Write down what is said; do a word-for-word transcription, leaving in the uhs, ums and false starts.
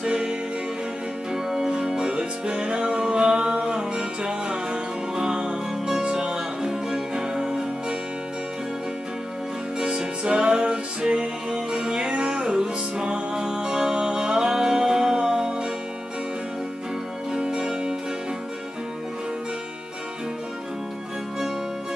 Well, it's been a long time, long time now since I've seen you smile.